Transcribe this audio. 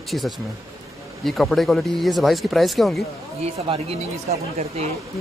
अच्छी सच में ये कपड़े क्वालिटी ये सब। भाई, इसकी प्राइस क्या होंगी? ये सब बार्गेनिंग इसका अपन करते हैं।